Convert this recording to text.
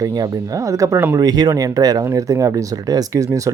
அப்படின்னா அதுக்கப்புறம் நம்மளுடைய ஹீரோயின் என்ட்ரு ஆயிறாங்க. நிறுத்துங்க அப்படின்னு சொல்லிட்டு எஸ்கியூஸ் மீ சொல்லி.